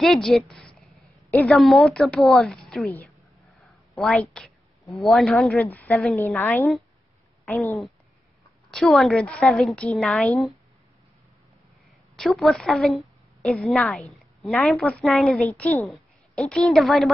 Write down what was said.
Digits is a multiple of 3, like 179, I mean 279. 2 plus 7 is 9. 9 plus 9 is 18. 18 divided by